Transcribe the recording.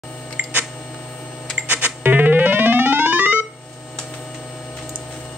(no speech)